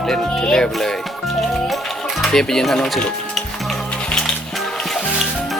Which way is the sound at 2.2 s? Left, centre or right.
Centre.